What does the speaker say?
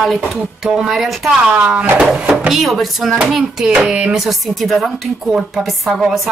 E tutto, ma in realtà io personalmente mi sono sentita tanto in colpa per sta cosa.